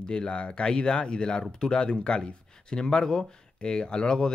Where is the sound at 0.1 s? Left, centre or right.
Left.